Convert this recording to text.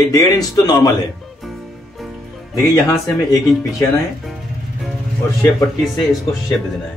1.5 inch तो normal है। देखिए यहाँ से हमें 1 इंच पीछे आना है और शेप पट्टी से इसको शेप दे देना है।